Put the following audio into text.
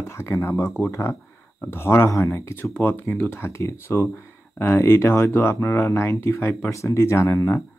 থাকে না বা কোঠা ধরা হয় না, কিছু পদ কিন্তু থাকে। সো এইটা হয়তো আপনারা 95%ই জানেন না।